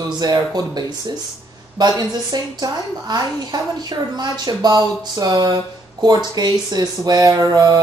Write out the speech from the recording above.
their code bases. But in the same time, I haven't heard much about court cases where